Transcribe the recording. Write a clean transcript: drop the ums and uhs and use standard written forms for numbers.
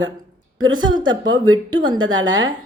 பிரசவத்தப்போ வெட்டு வந்ததால்.